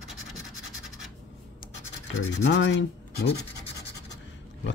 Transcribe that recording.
39. Nope.